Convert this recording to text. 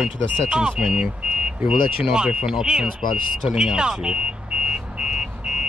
Into the settings menu, it will let you know different options, but it's telling me out to you.